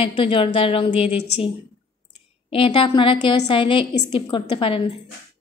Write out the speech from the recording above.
একটু জর্দার রং দিয়ে দিচ্ছি। এটা আপনারা কেউ চাইলে স্কিপ করতে পারেন।